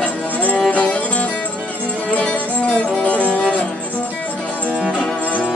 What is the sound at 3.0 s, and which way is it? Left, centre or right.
Music, left.